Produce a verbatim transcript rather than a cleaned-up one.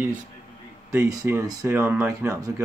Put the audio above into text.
Use D C N C, I'm making up the